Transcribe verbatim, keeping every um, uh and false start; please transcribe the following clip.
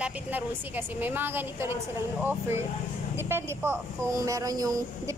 Malapit na Rusi kasi may mga ganito rin silang offer. Depende po kung meron yung...